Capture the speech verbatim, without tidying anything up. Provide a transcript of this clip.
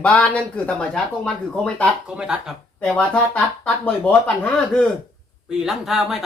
บ้านนั่นคือธรรมชาติของมันคือเขาไม่ตัด ก็ไม่ตัดครับ แต่ว่าถ้าตัดตัดบ่อยๆปัญหาคือ ปีหลังถ้าไม่